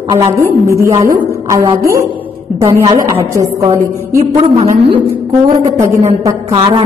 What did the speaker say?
అలాగే మిరియాలు, అలాగే ధనియాలు యాడ్ చేసుకోవాలి. ఇప్పుడు మనం కూరకు తగినంత కారాన్ని